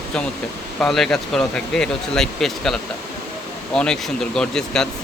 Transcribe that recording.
চমৎকার পার্লের কাজ করা থাকবে। এটা হচ্ছে লাইট পেস্ট কালারটা, অনেক সুন্দর গর্জিয়াস কাজ।